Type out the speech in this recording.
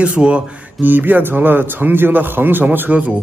说你变成了曾经的横什么车主。